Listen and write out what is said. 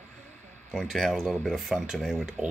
Going to have a little bit of fun today with